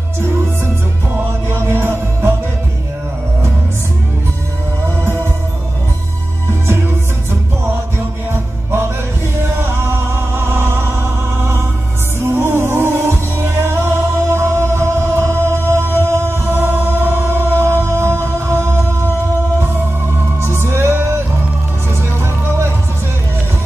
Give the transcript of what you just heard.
就算阵半条命，嘛欲拼输赢。就算阵半条命，嘛欲拼输赢。谢谢，谢谢我们各位，谢谢。